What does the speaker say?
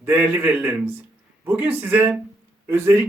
Değerli velilerimiz, bugün size özellikle